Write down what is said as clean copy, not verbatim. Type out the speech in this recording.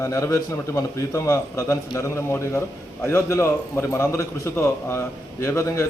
నెరవేర్చినటువంటి మన ప్రీతమ ప్రధాని శ్రీ నరేంద్ర మోడీ గారు అయోధ్యలో మరి మనందరి కృషితో ఏ విధంగా.